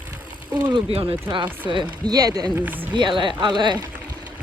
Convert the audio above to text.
Ulubione trasy, jeden z wiele, ale.